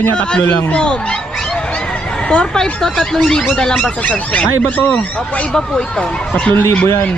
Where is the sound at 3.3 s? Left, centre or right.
Centre.